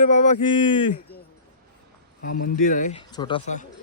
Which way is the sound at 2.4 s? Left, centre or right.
Left.